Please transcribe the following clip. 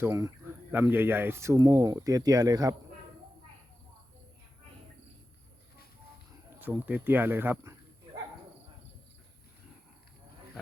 ส่งลำใหญ่ๆซูโม่เตี้ยๆเลยครับ ส่งเตี้ยๆเลยครับ